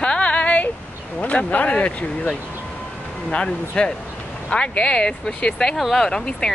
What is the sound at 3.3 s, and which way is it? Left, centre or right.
Speech, left.